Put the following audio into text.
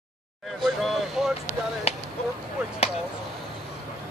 Away from the punch, we gotta work quick, fellas.